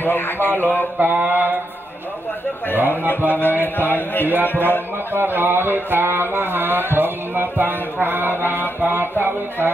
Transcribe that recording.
Brahmalokā brahmaparesañca brahmaparahitā mahābrahmasaṅkhārā paṭhavitā.